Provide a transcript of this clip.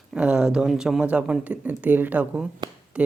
2 चम्मच आपण तेल टाकू.